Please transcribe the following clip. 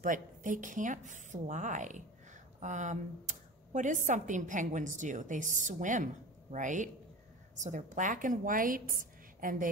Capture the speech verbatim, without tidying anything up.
But they can't fly. Um, what is something penguins do? They swim, right? So they're black and white, and they